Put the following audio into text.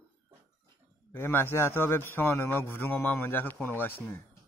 बे मासेयाथ' बे बिफाङावनो मा गुदुङाव मा मोनजाखो खन'गासिनो।